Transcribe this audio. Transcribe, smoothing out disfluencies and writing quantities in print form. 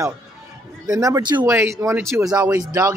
The number 2 way, 1 and 2 is always doggy.